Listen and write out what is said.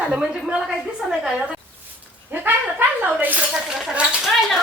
झालं म्हणजे मला काही दिसत नाही काय आता? हे काय काय लावलं इकडे कचरा सगळा? काय?